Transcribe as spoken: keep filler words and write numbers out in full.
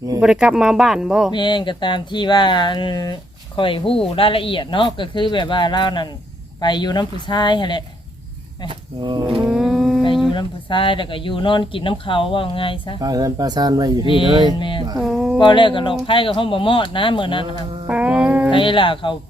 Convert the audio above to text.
บ่ได้กลับมาบ้านบ่ แม่นก็ตามที่ว่าอันข่อยฮู้รายละเอียดเนาะก็คือแบบว่าเรานั่นไปอยู่น้ำผู้ชายหั่นแหละ โอ้ ไปอยู่น้ำผู้ชายแล้วก็อยู่นอนกินน้ำเขาว่าไงซะ ปลาเฮือนปลาซานไว้อยู่พี่เลย แม่น โอ้ บ่แรกก็หลอกไพ่ก็ห้องบ่มอดนะมื้อนั้นนะคะ ป้า ไผล่ะเขา